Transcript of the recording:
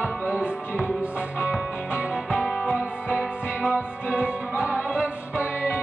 Lover's juice. Was sexy monsters from outer space.